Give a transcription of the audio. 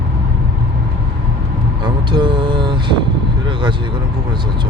아무튼 여러 가지 그런 부분에서 좀.